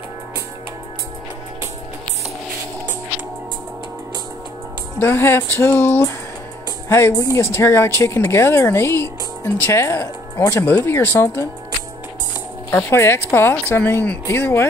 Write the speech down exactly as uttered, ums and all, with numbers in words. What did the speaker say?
Do I have to? Hey, we can get some teriyaki chicken together and eat and chat, watch a movie or something. Or play Xbox. I mean, either way.